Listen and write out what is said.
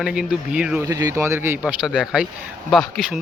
কিন্তু ভিড় রয়েছে। যদি তোমাদেরকে এই পাশটা দেখাই, বাহ কি সুন্দর।